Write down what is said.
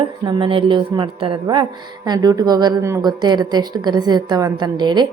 ನಮ್ಮ ಮನೆಯಲ್ಲಿ ಯೂಸ್ ಮಾಡ್ತಾರಲ್ವ, ಡ್ಯೂಟಿಗೆ ಹೋಗೋರು ಗೊತ್ತೇ ಇರುತ್ತೆ ಎಷ್ಟು ಗಲೀಜು ಇರ್ತಾವೆ ಅಂತಂದೇಳಿ.